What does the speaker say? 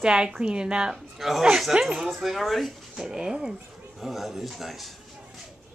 Dad cleaning up. Oh, is that the little thing already? It is. Oh, that is nice.